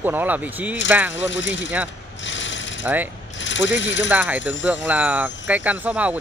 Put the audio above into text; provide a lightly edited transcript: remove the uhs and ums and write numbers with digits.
Của nó là vị trí vàng luôn cô chú anh chị nhá. Đấy, cô chú anh chị chúng ta hãy tưởng tượng là cái căn shop house của